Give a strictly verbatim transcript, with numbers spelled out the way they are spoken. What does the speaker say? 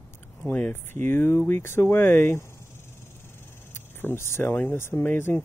Only a few weeks away from selling this amazing